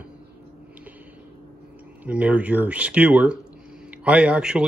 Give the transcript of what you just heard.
And there's your skewer. I actually